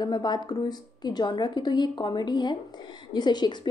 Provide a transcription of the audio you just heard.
अगर मैं बात करूँ इसकी जॉनरा की तो ये कॉमेडी है जिसे शेक्सपियर।